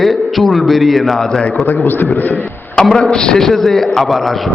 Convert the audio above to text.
চুল বেরিয়ে না যায়। কথা কি বুঝতে পেরেছেন? আমরা শেষে যে আবার আসবো।